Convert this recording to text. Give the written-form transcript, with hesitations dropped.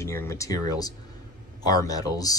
Engineering materials are metals.